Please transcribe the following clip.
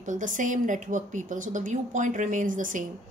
The same network people. So the viewpoint remains the same.